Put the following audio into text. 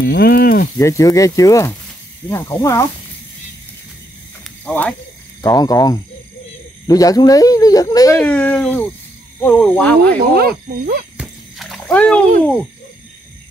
Ghê chưa, ghê chưa? Những thằng khủng không? Đâu vậy? Còn. Đưa vợt xuống đi, đưa vợt xuống đi. Ôi ôi quá quá ôi. Ôi.